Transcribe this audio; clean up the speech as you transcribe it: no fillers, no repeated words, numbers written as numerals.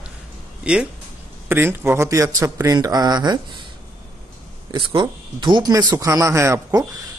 ये प्रिंट बहुत ही अच्छा प्रिंट आया है। इसको धूप में सुखाना है आपको।